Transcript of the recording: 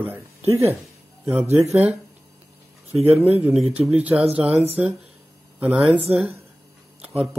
ठीक है, यहाँ आप देख रहे हैं फिगर में जो negatively charge ions हैं, अनायंस हैं और।